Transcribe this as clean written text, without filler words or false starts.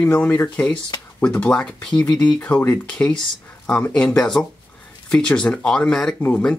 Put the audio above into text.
Millimeter case with the black PVD coated case and bezel. Features an automatic movement.